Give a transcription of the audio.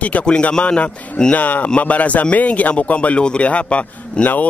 Hakika kulingamana na mabaraza mengi ambayo kwamba lilihudhuria hapa na.